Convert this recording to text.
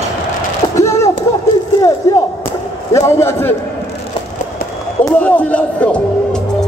Clear the fucking stage, yo. Yeah, Uberti. Uberti, let's go.